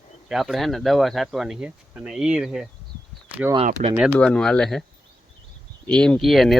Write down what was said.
કે આપણે હે ને દવા છાંટવાની છે અને ઈર છે, જો આપણે નેદવાનું હાલે છે, એમ કીએ.